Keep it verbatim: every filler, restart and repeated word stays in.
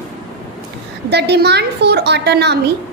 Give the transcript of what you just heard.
The demand for autonomy.